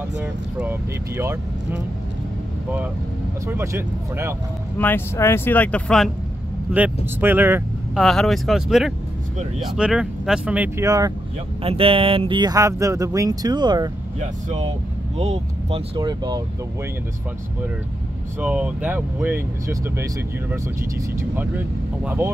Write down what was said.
On there from APR. But that's pretty much it for now. Nice. I see like the front lip spoiler. How do I call it? Splitter? Splitter, yeah. Splitter. That's from APR. Yep. And then do you have the wing too, or? Yeah, so little fun story about the wing and this front splitter. So that wing is just a basic Universal GTC 200. Oh, wow. I've always